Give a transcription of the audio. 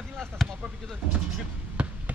Din asta, să mă apropii de gât.